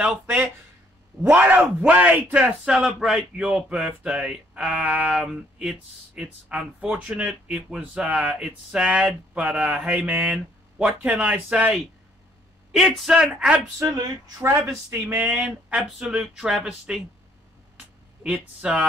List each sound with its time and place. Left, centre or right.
1.3 s speech: centre
2.6 s speech: centre
12.9 s speech: centre
13.7 s a sound: right
15.2 s speech: centre
17.7 s a sound: centre